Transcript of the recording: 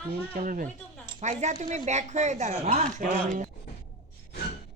ফাইজা, তুমি ব্যাক হয়ে দাঁড়াও।